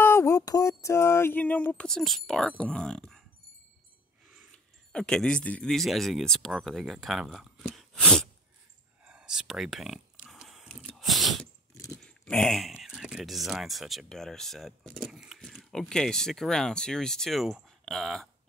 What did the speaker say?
We'll put, you know, we'll put some sparkle on it. Okay, these guys didn't get sparkle. They got kind of a spray paint. Man, I could have designed such a better set. Okay, stick around. Series 2.